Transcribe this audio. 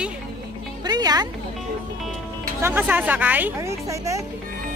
Free yan? Saan ka sasakay? Are you excited?